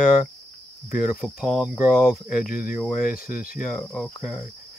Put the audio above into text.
Beautiful palm grove, edge of the oasis. Yeah, okay.